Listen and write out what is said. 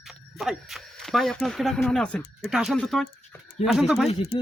ভাই ভাই, আপনার কেডা কোন আছেন? একটু আসেন তো, আসেন তো ভাই।